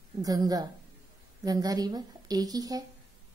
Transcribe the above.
Ganga, Ganga river एक ही है।